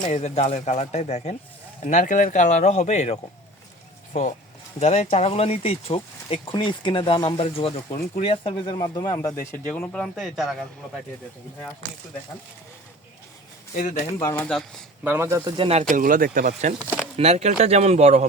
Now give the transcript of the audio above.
এই যে ডালের কালারটাই দেখেন, নারকেলের কালারও হবে এরকম। তো যারা এই চারাগুলো নিতে ইচ্ছুক এক্ষুনি স্ক্রিনে দেওয়া নাম্বারে যোগাযোগ করুন। কুরিয়ার সার্ভিসের মাধ্যমে আমরা দেশের যে কোনো প্রান্তে এই চারা গাছগুলো পাঠিয়ে দিয়ে থাকি। ভাই আসুন একটু দেখান। এই যে দেখেন বার্মা জাত, বার্মা জাতের যে নারকেলগুলো দেখতে পাচ্ছেন, নারকেলটা যেমন বড় হবে।